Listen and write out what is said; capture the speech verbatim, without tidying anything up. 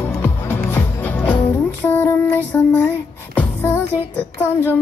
얼음처럼 날 선말 부서질 듯 던져.